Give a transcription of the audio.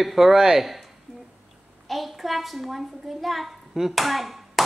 Hooray! 8 claps and 1 for good luck. 1.